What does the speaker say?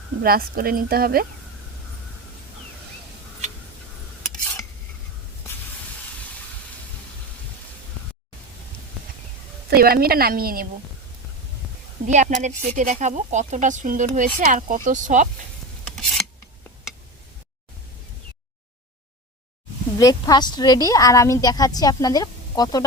Brush করে নিতে হবে। তো এবার আমি এটা নামিয়ে নেব, দিয়ে আপনাদের কেটে দেখাবো কতটা সুন্দর হয়েছে আর কত soft. Breakfast ready. আর আমি দেখাচ্ছি আপনাদের কতটা।